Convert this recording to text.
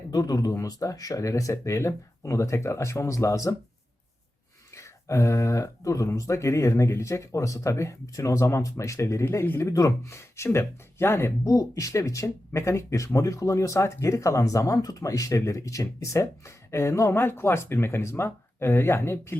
Durdurduğumuzda şöyle resetleyelim. Bunu da tekrar açmamız lazım. Durdurduğumuzda geri yerine gelecek. Orası tabi bütün o zaman tutma işlevleriyle ilgili bir durum. Şimdi yani bu işlev için mekanik bir modül kullanıyor saat. Geri kalan zaman tutma işlevleri için ise normal kuvars bir mekanizma, yani pil.